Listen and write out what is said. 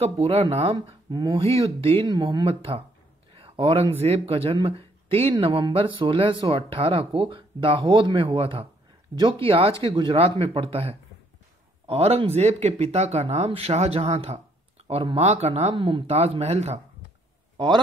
का पूरा नाम मोहिउद्दीन मोहम्मद था। औरंगजेब का जन्म 3 नवंबर 1618 को दाहोद में हुआ था, जो कि आज के गुजरात में पड़ता है। औरंगजेब के पिता का नाम शाहजहां था और मां का नाम मुमताज महल था।